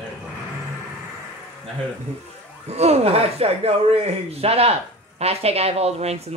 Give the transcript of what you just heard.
There you go. Now hit him. Hashtag no ring. Shut up. Hashtag I have all the rings in the